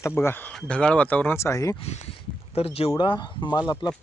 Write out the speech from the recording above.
आता बघा, ढगाळ वातावरणच आहे, तर जेवढा माल आपला.